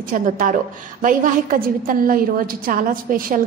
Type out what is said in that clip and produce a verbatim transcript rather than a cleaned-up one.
చెందుతారు. వైవాహిక జీవితంలో ఈరోజు చాలా స్పెషల్.